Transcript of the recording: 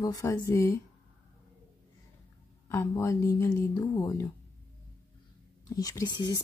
Vou fazer a bolinha ali do olho. A gente precisa